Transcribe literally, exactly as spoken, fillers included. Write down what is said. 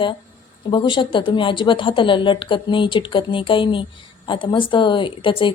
बघू शकता तुम्ही, अजिबात हाताला लटकत नाही, चिटकत नाही, काही नाही. आता मस्त त्याचं एक.